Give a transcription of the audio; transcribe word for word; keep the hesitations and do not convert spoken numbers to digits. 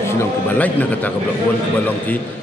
Sinong ki balai na kata ka block one ki balong ki.